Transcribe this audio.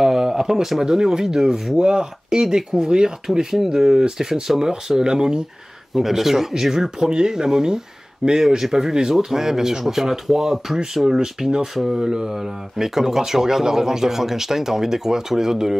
Après, moi, ça m'a donné envie de voir et découvrir tous les films de Stephen Sommers, La Momie. Donc, parce que j'ai vu le premier, La Momie, mais j'ai pas vu les autres. Je crois qu'il y en a trois, plus le spin-off. Mais comme quand tu regardes La Revanche de Frankenstein, t'as envie de découvrir tous les autres.